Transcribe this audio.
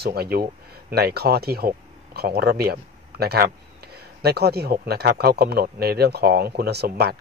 สูงอายุในข้อที่ 6 ของระเบียบนะครับ ในข้อที่ 6 นะครับเขากำหนดในเรื่องของคุณสมบัติ